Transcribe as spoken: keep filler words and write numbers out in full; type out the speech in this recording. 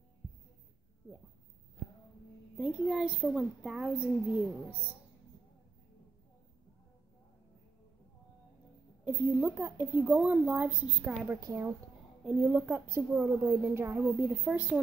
Yeah. Thank you guys for one thousand views. If you look up, if you go on live subscriber count and you look up Super Rollerblade Ninja, I will be the first one.